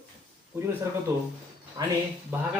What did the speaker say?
उजवीकडे सरकतो आणि भागा.